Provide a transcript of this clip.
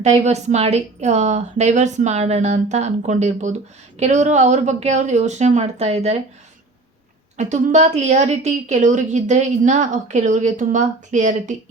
Divorce ಮಾಡೋಣ ಅಂತ ಅಂದ್ಕೊಂಡಿರ್ಬೋದು. ಕೆಲವರು ಅವ್ರ ಬಗ್ಗೆ ಅವ್ರು ಯೋಚನೆ ಮಾಡ್ತಾ ಇದ್ದಾರೆ. ತುಂಬ ಕ್ಲಿಯಾರಿಟಿ ಕೆಲವ್ರಿಗಿದ್ದರೆ, ಇನ್ನು ಕೆಲವ್ರಿಗೆ ತುಂಬ ಕ್ಲಿಯಾರಿಟಿ.